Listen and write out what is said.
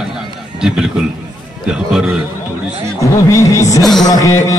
जी बिल्कुल, यहाँ पर थोड़ी सी वो भी जिलमुड़ा के।